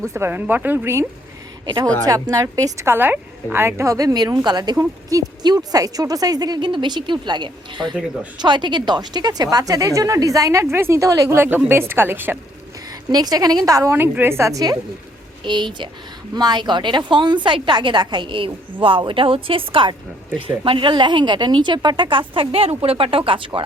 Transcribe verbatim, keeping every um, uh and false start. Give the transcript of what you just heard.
বুঝতে পারবেন। Bottle green, এটা হচ্ছে আপনার পেস্ট কালার, আর একটা হবে মেরুন কালার। দেখুন কি কিউট সাইজ, ছোট সাইজ দেখলে কিন্তু বেশি কিউট লাগে। ছয় থেকে দশ। ছয় থেকে দশ, ঠিক আছে। বাচ্চাদের জন্য ডিজাইনার ড্রেস নিতে হলে এগুলো একদম best collection. Next এখানে কিন্তু আরো অনেক ড্রেস আছে। এই যে মাই গড, এটা ফ্রন্ট সাইডটা আগে দেখাই। এই ওয়াও, এটা হচ্ছে স্কার্ট, ঠিক আছে, মানে এটা লেহেঙ্গা, এটা নিচের পাটটা কাজ থাকবে আর উপরের পাটটাও কাজ করা।